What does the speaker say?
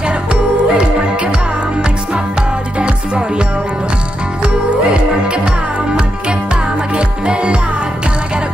Ooh, makeba makes my body dance for you. Ooh, makeba, makeba, makeba.